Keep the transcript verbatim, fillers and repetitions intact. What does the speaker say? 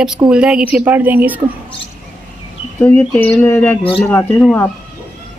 जब स्कूल जाएगी, फिर भर देंगे इसको। तो ये तेल रेगुलर लगाते रहो आप।